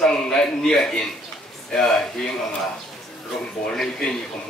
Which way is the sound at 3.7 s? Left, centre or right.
Centre.